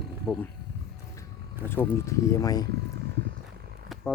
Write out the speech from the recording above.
ผม มาชมอยู่ทีไหม